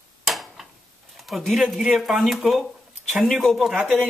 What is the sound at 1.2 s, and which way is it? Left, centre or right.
A man's voice, centre.